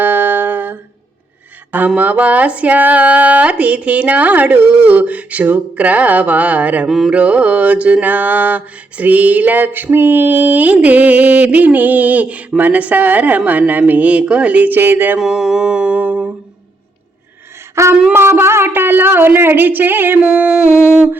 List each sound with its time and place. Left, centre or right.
0.0 s humming: right
2.0 s speech: right
6.8 s carnatic music: centre
7.1 s speech: right
8.0 s a sound: right
15.2 s speech: centre; by 16.3 s right
17.8 s a sound: right
18.1 s a woman's voice: right
20.2 s a sound: right
20.7 s humming: left